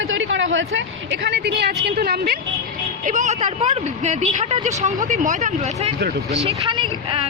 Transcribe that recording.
তৈরি করা হয়েছে, এখানে তিনি আজ কিন্তু নামবেন। এবং তারপর দিনহাটার যে সংহতি ময়দান রয়েছে সেখানে।